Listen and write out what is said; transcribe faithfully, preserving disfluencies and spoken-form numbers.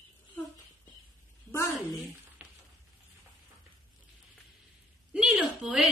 Vale. Ni los poetas.